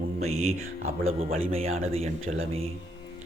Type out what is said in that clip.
உண்மை அவ்வளவு வலிமையானது என் செல்லமே.